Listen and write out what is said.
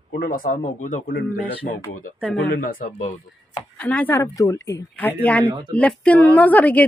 كل الأسعار موجودة وكل الموديلات موجودة. وكل المقاسات برضه. أنا عايزه اعرف دول إيه يعني، لافتين نظري جدا.